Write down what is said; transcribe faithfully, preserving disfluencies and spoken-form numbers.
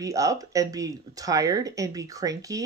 Be up and be tired and be cranky.